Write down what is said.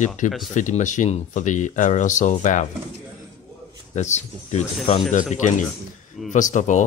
Tube fitting machine for the Arioso valve. Let's do it from the beginning. First of all,